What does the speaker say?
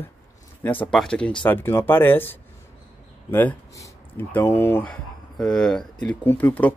Nessa parte aqui a gente sabe que não aparece, né? Então ele cumpre o propósito.